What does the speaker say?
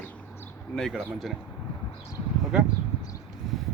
ఉన్నాయి ఇక్కడ మంచిగానే. ఓకే.